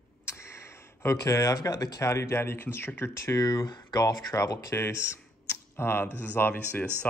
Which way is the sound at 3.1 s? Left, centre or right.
Left.